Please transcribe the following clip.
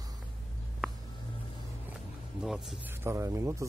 22 минута.